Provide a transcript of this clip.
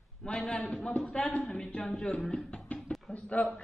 ما اینا ما پختن، حمید جان جور مونه. دوستا.